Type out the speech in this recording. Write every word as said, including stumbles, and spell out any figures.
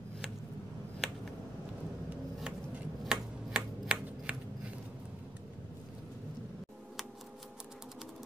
(no speech)